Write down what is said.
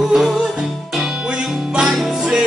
When you by yourself.